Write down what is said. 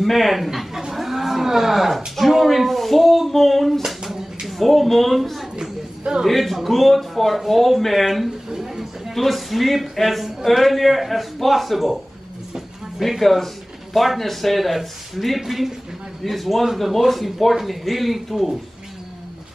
Men. During full moons, it's good for all men to sleep as earlier as possible, because partners say that sleeping is one of the most important healing tools.